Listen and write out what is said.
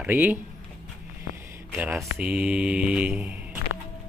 Garasi.